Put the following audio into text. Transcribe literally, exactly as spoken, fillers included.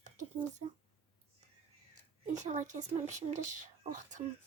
Paketimizi. İnşallah kesmemişimdir. Oh, tamam.